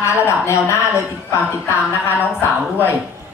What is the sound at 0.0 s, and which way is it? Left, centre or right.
A woman's voice, left.